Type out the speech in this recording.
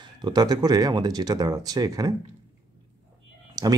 তো তাতে করে আমাদের যেটা দাঁড়াচ্ছে এখানে, আমি